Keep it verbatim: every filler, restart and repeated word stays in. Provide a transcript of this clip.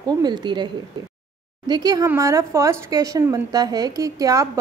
को मिलती रहे। देखिए, हमारा फर्स्ट क्वेश्चन बनता है कि क्या।